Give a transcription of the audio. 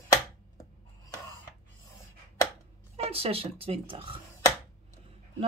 En 26.